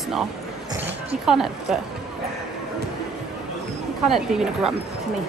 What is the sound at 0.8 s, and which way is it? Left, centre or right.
Speech, centre.